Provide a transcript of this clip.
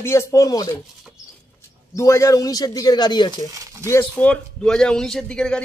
BS4 model, 2019-এর দিকের গাড়ি আছে। BS4, 2019-এর দিকের গাড়ি।